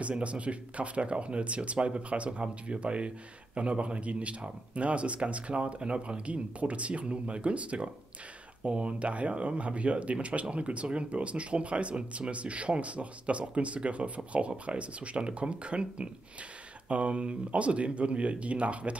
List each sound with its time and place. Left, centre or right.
0.1 s speech: right